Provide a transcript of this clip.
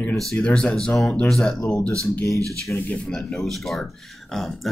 You're going to see there's that zone, there's that little disengage that you're going to get from that nose guard.